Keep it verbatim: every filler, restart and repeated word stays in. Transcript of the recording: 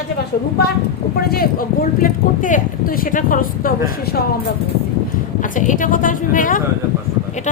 হাজার পাঁচশো। রূপা উপরে যে গোল্ড প্লেট করতে তো সেটা খরচ তো অবশ্যই সব আমরা বলছি। আচ্ছা, এটা কত আসবে ভাইয়া? ছয় হাজার পাঁচশো টাকা। এটা।